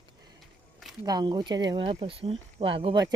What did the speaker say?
गांगोच्या देवळापासून वाघोबाच्या.